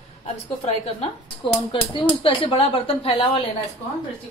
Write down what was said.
अब इसको फ्राई करना, इसको ऑन करती हूँ। इसको ऐसे बड़ा बर्तन फैला हुआ लेना इसको, हाँ मिर्ची।